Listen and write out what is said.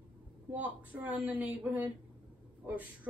Walks around the neighborhood or